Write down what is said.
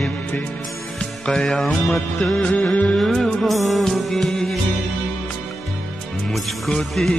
पे कयामत होगी। मुझको।